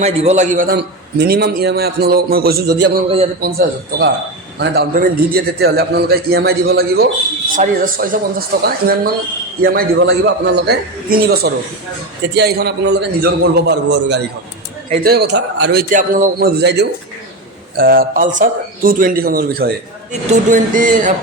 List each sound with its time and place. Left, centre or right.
0.0 s a man's voice: right